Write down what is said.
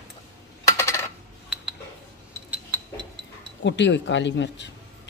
कुटी हुई काली मिर्च।